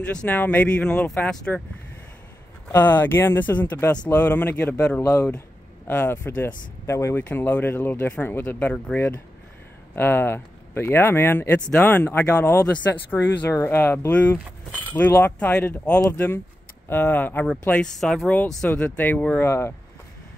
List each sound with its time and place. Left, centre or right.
0.1 s speech: centre
2.7 s speech: left
6.9 s speech: left
7.2 s speech: left
13.5 s speech: left
17.6 s speech: centre